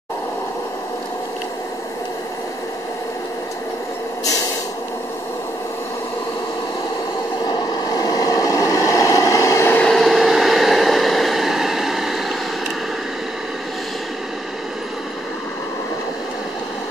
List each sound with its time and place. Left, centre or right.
7.4 s vehicle: left
9.8 s vehicle: centre